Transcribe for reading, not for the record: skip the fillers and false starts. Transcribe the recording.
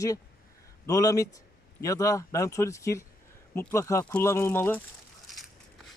Dolomit ya da bentonit kil mutlaka kullanılmalı.